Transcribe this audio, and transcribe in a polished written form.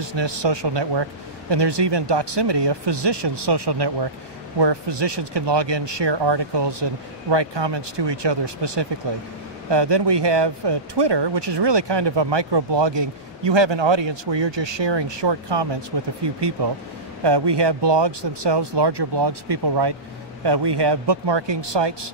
Business social network, and there's even Doximity, a physician social network, where physicians can log in, share articles, and write comments to each other specifically. Then we have Twitter, which is really kind of a microblogging. You have an audience where you're just sharing short comments with a few people. We have blogs themselves, larger blogs people write. We have bookmarking sites.